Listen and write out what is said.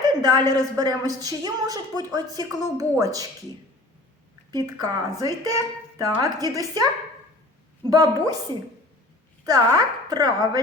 Далі розберемось, чиї можуть бути оці клубочки. Підказуйте. Так, дідуся? Бабусі? Так, правильно.